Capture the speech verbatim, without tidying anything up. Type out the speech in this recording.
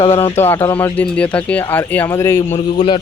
সাধারণত আঠারো মাস ডিম দিয়ে থাকে। আর এই আমাদের এই মুরগিগুলো।